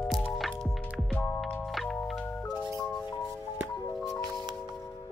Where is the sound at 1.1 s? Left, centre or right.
Centre.